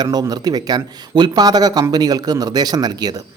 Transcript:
നിർത്തിവെക്കാൻ ഉൽപ്പാദക കമ്പനികൾക്ക് നിർദ്ദേശം നൽകിയത്.